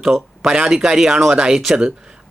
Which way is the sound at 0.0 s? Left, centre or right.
Centre.